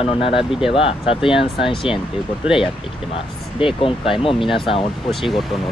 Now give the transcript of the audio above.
の並びでは里ヤンさん支援ということでやってきてます。で、今回も皆さんお仕事の